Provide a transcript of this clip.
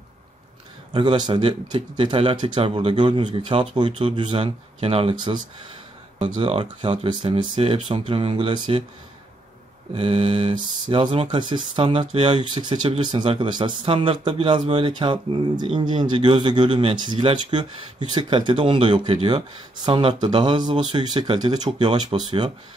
Arkadaşlar, teknik detaylar tekrar burada. Gördüğünüz gibi kağıt boyutu, düzen, kenarlıksız. Adı, arka kağıt beslemesi, Epson Premium Glossy. Yazdırma kalitesi standart veya yüksek seçebilirsiniz arkadaşlar. Standartta biraz böyle kağıt ince ince gözle görülmeyen çizgiler çıkıyor. Yüksek kalitede onu da yok ediyor. Standartta daha hızlı basıyor. Yüksek kalitede çok yavaş basıyor.